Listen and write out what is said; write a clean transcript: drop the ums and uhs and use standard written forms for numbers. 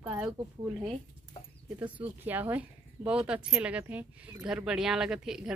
काहे को फूल है, ये तो सूखिया है, बहुत अच्छे लगत है। घर बढ़िया लगत है, घर।